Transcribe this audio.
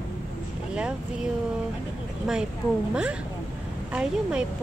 I love you. My Puma? Are you my